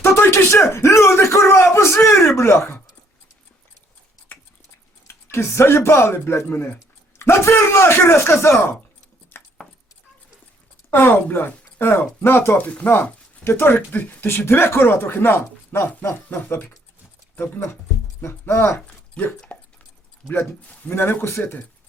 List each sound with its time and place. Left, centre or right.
0.0 s bellow: left
5.0 s speech: left
9.3 s a sound: left
10.9 s speech: left
12.5 s speech: left
19.2 s speech: centre
20.4 s a man's voice: left
20.9 s speech: left